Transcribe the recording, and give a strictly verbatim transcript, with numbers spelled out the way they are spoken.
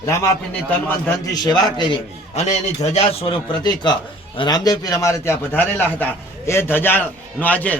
રામાપીરની તન મન ધનથી સેવા કરી અને એની ધજા સ્વરૂપ પ્રતીક રામદેવ પીર અમારે ત્યાં પધારેલા હતા. એ ધજાનો આજે.